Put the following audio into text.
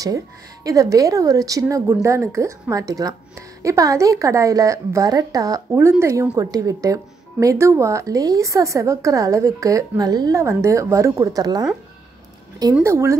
இதை வேறு ஒரு சின்ன குண்டானுக்கு மாற்றிக்கலாம். இப்போ அதே கடாயில் வரட்டா உளுந்தையும் கொட்டி விட்டு மெதுவாக லேசாக செவக்கிற அளவுக்கு நல்லா வந்து வறு கொடுத்துடலாம். இந்த உளுந்து.